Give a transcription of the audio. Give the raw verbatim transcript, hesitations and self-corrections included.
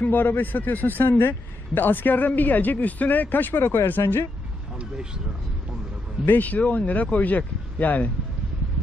Bu arabayı satıyorsun sen de. Askerden bir gelecek, üstüne kaç para koyar sence? Abi beş lira, on lira koyar. beş lira on lira koyacak yani.